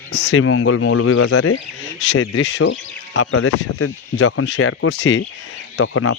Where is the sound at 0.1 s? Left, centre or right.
Left.